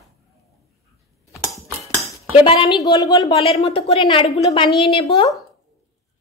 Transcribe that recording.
এবার আমি গোল গোল বলের মতো করে নাড়ুগুলো বানিয়ে নেব।